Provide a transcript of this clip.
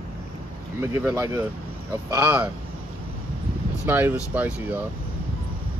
I'm gonna give it like a 5. It's not even spicy, y'all.